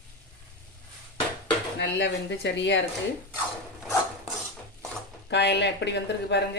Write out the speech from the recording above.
நல்லா வெந்து சரியாக இருக்குது. காயெல்லாம் எப்படி வந்திருக்கு பாருங்க.